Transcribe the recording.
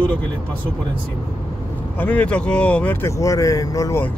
Duro que les pasó por encima. A mí me tocó verte jugar en All Boys.